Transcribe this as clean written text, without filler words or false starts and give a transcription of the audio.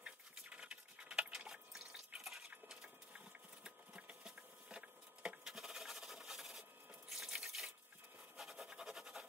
(no speech)